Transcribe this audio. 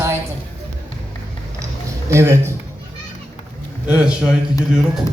Şahidim. Evet. Evet, şahitlik ediyorum.